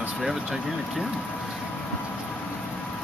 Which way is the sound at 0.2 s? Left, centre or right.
Centre.